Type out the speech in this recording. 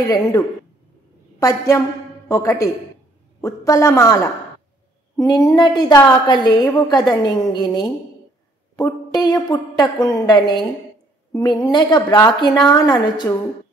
2. పద్యం 1. ఉత్పలమాల. నిన్నటిదాక లేవు కద నింగిని, పుట్టియు పుట్టకుండనే మిన్నెగ బ్రాకినాననుచు.